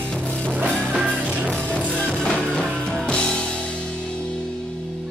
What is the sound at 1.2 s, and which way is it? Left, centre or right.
Music, right.